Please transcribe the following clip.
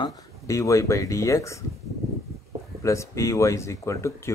Dy by dx plus py is equal to q.